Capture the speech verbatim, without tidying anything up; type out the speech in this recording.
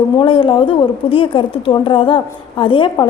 மூலையிலாவது ஒரு புதிய கருத்து தோன்றாதா? அதே பழைய.